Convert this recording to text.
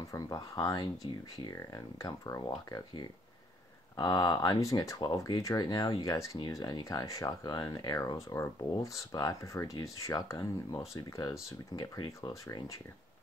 From behind you here and come for a walk out here. I'm using a 12 gauge right now. You guys can use any kind of shotgun, arrows, or bolts, but I prefer to use the shotgun mostly because we can get pretty close range here.